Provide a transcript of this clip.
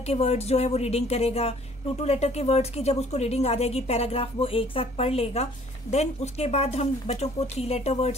के वर्ड्स जो है वो रीडिंग करेगा। 2-2 लेटर के वर्ड्स की जब उसको रीडिंग आ जाएगी, पैराग्राफ वो एक साथ पढ़ लेगा। Then उसके बाद हम बच्चों को 3 लेटर वर्ड्स।